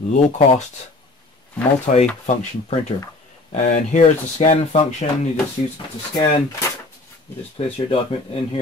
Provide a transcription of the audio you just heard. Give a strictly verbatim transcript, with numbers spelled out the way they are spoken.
low-cost multi-function printer. And here's the scanning function. You just use it to scan. You just place your document in here.